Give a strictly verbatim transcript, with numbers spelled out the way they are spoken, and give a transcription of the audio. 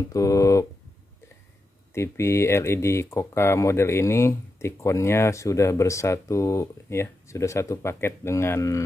Untuk T V L E D Coocaa model ini, tikonnya sudah bersatu ya, sudah satu paket dengan.